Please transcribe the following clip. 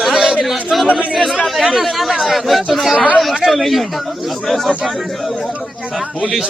నష్టం లేదండి. పోలీస్.